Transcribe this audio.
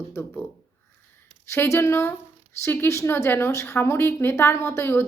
কর্তব্য। সেই জন্য শ্রীকৃষ্ণ যেন সামরিক নেতার মতোই।